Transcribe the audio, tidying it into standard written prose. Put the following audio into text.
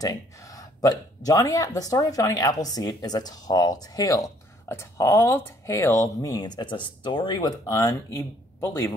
But the story of Johnny Appleseed is a tall tale. A tall tale means it's a story with unbelievable